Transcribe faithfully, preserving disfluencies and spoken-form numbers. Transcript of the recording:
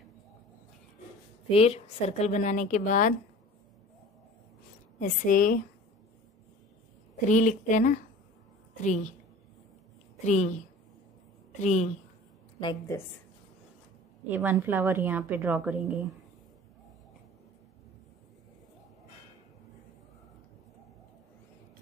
फिर सर्कल बनाने के बाद ऐसे थ्री लिखते हैं ना, three three three like this. ये वन फ्लावर यहाँ पे ड्रॉ करेंगे।